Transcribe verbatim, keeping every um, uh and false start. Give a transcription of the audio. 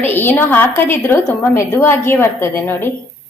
Eno ಹಾಕದಿದ್ರು ತುಂಬಾ ಮೆದುವಾಗಿಯೇ ಬರ್ತದೆ ನೋಡಿ.